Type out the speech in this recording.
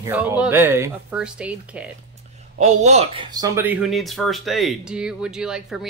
Here all day. A first aid kit. Oh, look, somebody who needs first aid. Would you like for me